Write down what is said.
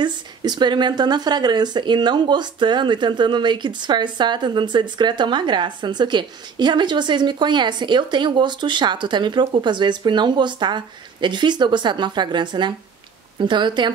Experimentando a fragrância e não gostando e tentando meio que disfarçar, tentando ser discreta, é uma graça, não sei o quê. E realmente vocês me conhecem, eu tenho gosto chato, até me preocupo às vezes por não gostar. É difícil de eu gostar de uma fragrância, né? Então eu tento.